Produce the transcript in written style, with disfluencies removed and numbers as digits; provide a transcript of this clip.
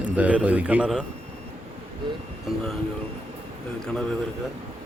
இந்த பகுதிக்கு. கிணறா? அந்த அங்கே கிணறு எது இருக்கா?